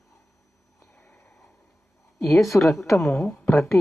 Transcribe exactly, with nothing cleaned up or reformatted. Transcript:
యేసు రక్తము ప్రతి.